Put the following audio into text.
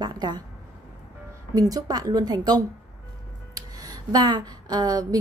Bạn cả. Mình chúc bạn luôn thành công. Và mình.